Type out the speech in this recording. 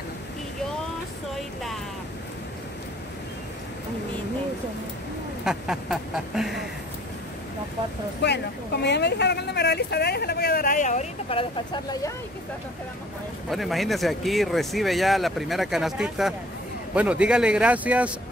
Y yo soy la... Bueno, como ya me dijeron el número de lista de ella, se la voy a dar a ella ahorita para despacharla ya y quizás nos quedamos con ella. Bueno, imagínense, aquí recibe ya la primera canastita. Bueno, dígale gracias.